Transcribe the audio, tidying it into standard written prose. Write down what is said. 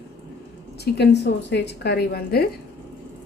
Chicken sausage கறி வந்து.